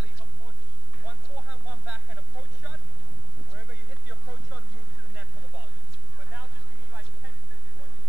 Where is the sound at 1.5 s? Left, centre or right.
Right.